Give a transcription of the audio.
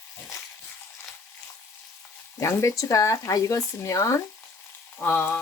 양배추가 다 익었으면